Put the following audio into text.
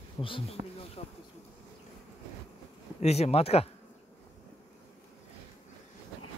Cum să... Zice, matca?